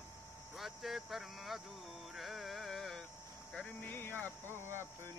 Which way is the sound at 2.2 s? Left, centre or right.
Centre.